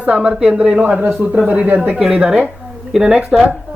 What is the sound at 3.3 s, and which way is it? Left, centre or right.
Speech, centre.